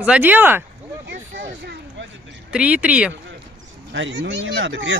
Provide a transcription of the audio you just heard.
Задела? 3-3. Арин, ну не надо, грязь.